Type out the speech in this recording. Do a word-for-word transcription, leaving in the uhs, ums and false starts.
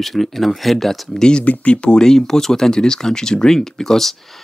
And I've heard that these big people, they import water into this country to drink because.